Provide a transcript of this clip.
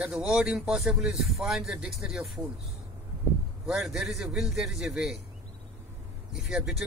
That the word impossible is found in the dictionary of fools. Where there is a will, there is a way. If you are determined.